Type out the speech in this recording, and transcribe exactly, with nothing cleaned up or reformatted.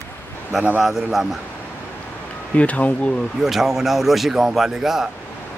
धनबहादुर लामा। यो ठाउँको यो ठाउँको नाउँ रोसी गाउँपालिका।